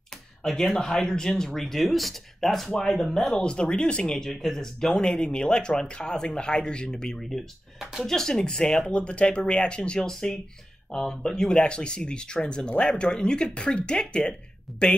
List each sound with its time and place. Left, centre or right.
0.4 s speech: centre
14.7 s a man's voice: centre